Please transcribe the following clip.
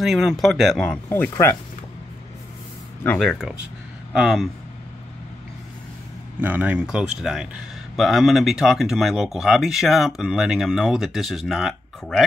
Even unplugged that long. Holy crap. Oh, there it goes. No, not even close to dying. But I'm going to be talking to my local hobby shop and letting them know that this is not correct.